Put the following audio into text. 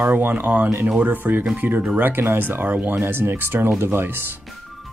R1 on in order for your computer to recognize the R1 as an external device.